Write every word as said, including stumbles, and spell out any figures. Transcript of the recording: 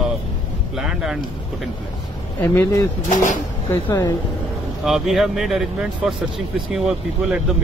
Planned and put in place. M L A भी कैसा है? Uh, we have made arrangements for searching, frisking of people at the.